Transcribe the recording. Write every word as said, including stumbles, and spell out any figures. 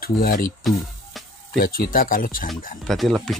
dua ribu. dua juta kalau jantan. Berarti lebih.